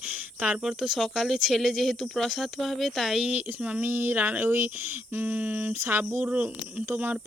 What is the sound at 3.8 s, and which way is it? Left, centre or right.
Speech, right.